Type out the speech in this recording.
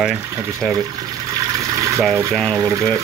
I just have it dialed down a little bit.